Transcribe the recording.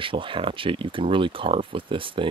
Hatchet. You can really carve with this thing.